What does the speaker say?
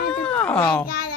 Wow.